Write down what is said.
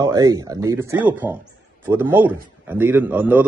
Hey, I need a fuel pump for the motor. I need another.